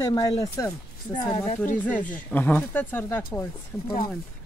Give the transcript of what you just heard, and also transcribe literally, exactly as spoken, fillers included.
Mai lăsăm să se Da, dar maturizeze. Aha. Și toți ori da colț în pământ.